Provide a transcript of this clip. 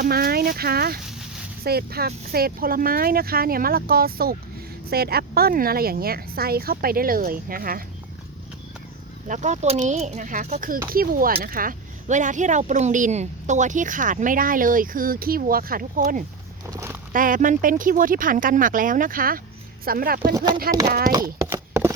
ไม้นะคะ เศษผักเศษผลไม้นะคะเนี่ยมะละกอสุกเศษแอปเปิลอะไรอย่างเงี้ยใส่เข้าไปได้เลยนะคะ แล้วก็ตัวนี้นะคะก็คือขี้วัวนะคะ เวลาที่เราปรุงดินตัวที่ขาดไม่ได้เลยคือขี้วัวค่ะทุกคน แต่มันเป็นขี้วัวที่ผ่านการหมักแล้วนะคะสำหรับเพื่อนๆท่านใด